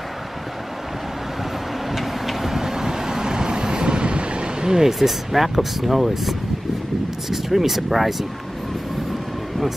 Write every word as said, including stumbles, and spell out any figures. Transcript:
Anyways, this lack of snow is it's extremely surprising. I don't